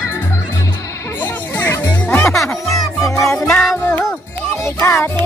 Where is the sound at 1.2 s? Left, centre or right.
Left.